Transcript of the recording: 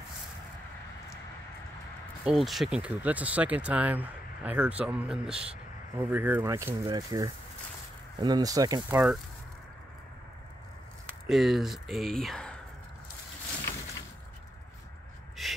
Old chicken coop. That's the second time I heard something in this over here when I came back here. And then the second part is a